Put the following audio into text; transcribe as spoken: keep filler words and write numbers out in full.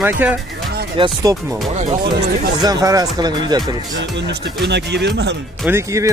Aka, ya stopmi? Siz ham faraz qiling, uyda turibsiz. O'n uch deb o'n ikkiga bermadim. O'n ikkiga.